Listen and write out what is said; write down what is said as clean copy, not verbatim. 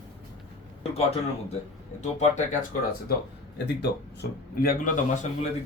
কটনের মধ্যে দোপাট্টা কাজ করা আছে। তো এদিক দাও, ইয়াগুলো দাও, মাসালগুলো এদিক।